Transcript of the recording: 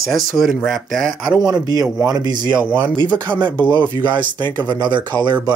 SS hood and wrap that. I don't want to be a wannabe ZL1. Leave a comment below if you guys think of another color, but